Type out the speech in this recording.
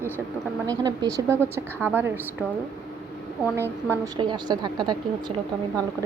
কিসের দোকান, মানে এখানে বেশিরভাগ হচ্ছে খাবারের স্টল। অনেক মানুষরাই আসছে, ধাক্কাধাক্কি হচ্ছিলো, তো আমি ভালো করে।